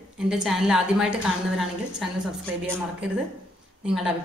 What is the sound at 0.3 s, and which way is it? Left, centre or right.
A woman's voice, centre.